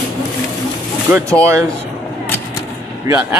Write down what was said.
Good toys. We got